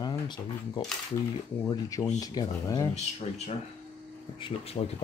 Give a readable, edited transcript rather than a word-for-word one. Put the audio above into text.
So I've even got three already joined together there. Straighter, which looks like about.